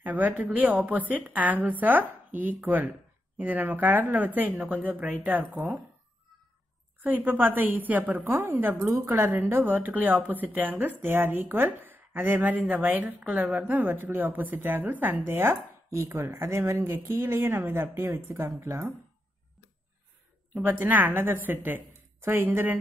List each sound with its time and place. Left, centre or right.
0.0 s speech: right
7.0 s a woman's voice: right
15.3 s chopping: right
20.6 s a woman's voice: right